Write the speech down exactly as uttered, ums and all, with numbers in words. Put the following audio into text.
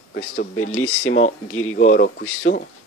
Questo bellissimo ghirigoro qui su.